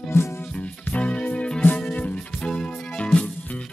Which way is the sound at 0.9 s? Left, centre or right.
Left.